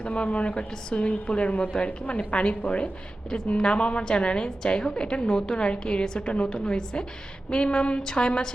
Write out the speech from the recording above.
তোমার মনে করো একটা সুইমিং পুলের মতো আর কি, মানে পানি পড়ে। এটা নাম আমার জানা নেই, যাই হোক এটা নতুন আর কি, এই রিসোর্টটা নতুন হয়েছে, মিনিমাম 6 মাস।